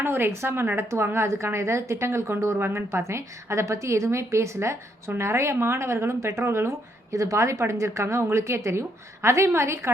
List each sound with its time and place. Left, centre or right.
0.0 s speech: right